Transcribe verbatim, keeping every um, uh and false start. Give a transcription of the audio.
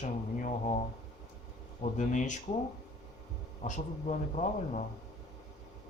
В нього одиничку. А що тут було неправильно?